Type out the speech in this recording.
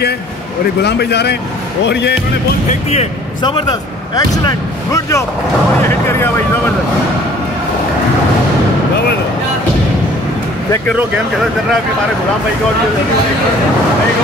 है और ये गुलाम भाई जा रहे हैं और ये इन्होंने बॉल फेंक दी है, जबरदस्त, excellent, good job. और ये हिट कर गया भाई, जबरदस्त जबरदस्त। चेक कर रहा हूँ गेम कैसा चल रहा है अभी हमारे गुलाम भाई का। और ये।